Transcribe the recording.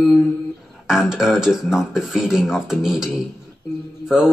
And urgeth not the feeding of the needy.